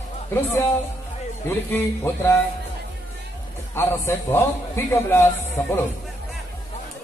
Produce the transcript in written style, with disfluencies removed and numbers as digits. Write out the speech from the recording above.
Krusial miliki Putra Arsembong 13-10.